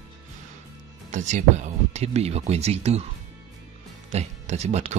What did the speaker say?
Ta sẽ vào thiết bị và quyền riêng tư. Đây, ta sẽ bật.